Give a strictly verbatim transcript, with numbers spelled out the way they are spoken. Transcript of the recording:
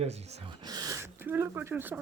Insan.